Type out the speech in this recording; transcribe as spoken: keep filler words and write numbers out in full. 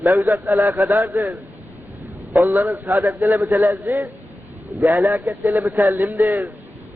Mevzuat alakadardır. Onların saadetleriyle mütelezziz ve helaketlerle mütellimdir.